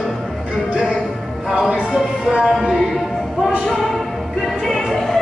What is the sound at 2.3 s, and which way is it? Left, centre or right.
Music, right.